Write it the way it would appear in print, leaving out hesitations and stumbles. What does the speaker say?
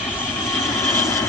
(no speech)